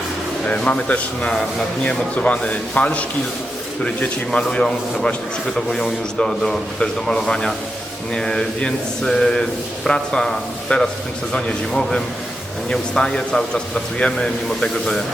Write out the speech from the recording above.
Mamy też na dnie mocowany falszkil, który dzieci malują, właśnie przygotowują już też do malowania. Więc praca teraz w tym sezonie zimowym nie ustaje, cały czas pracujemy, mimo tego, że